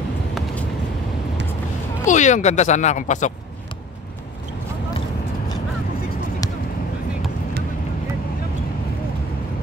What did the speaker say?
Uy, ang ganda sana kung pasok.